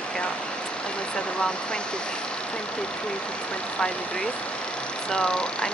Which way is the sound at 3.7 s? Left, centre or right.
Centre.